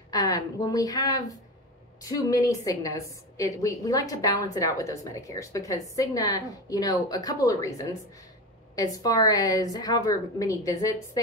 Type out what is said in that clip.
When we have too many Cignas, we like to balance it out with those Medicares because Cigna, you know, a couple of reasons. As far as however many visits